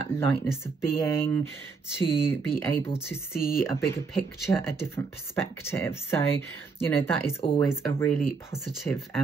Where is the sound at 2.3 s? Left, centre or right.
Centre.